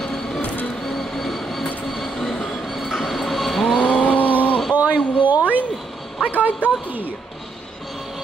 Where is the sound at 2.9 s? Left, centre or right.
Centre.